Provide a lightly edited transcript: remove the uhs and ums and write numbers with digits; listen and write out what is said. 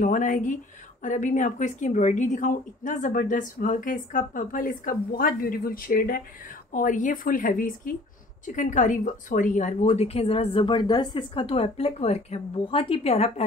Lawn आएगी। और अभी मैं आपको इसकी एम्ब्रॉयडरी दिखाऊं, इतना ज़बरदस्त वर्क है इसका। पर्पल इसका बहुत ब्यूटीफुल शेड है और ये फुल हैवी इसकी चिकनकारी, सॉरी यार वो देखें ज़रा, ज़बरदस्त इसका तो एप्लिक वर्क है, बहुत ही प्यारा।